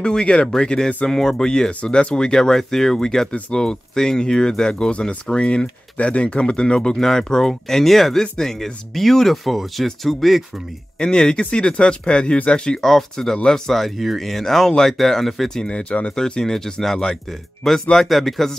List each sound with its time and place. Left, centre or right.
0.0 s speech: left
1.0 s speech: left
1.9 s speech: left
2.1 s speech: left
7.0 s speech: centre
11.0 s speech: left
12.7 s speech: centre
15.6 s speech: left
16.2 s speech: left
17.6 s speech: centre